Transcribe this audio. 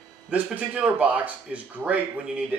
This particular box is great when you need to